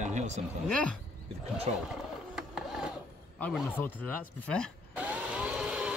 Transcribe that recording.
Downhill sometimes. Yeah. With control. I wouldn't have thought to do that, to be fair.